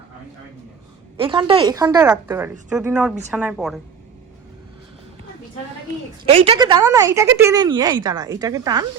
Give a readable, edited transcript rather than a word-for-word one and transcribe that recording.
এখানটায় রাখতে পারিস, যদি না ওর বিছানায় পড়ে। এইটাকে দাঁড়া না, এইটাকে টেনে নিয়ে, এই দাঁড়া, এইটাকে টান।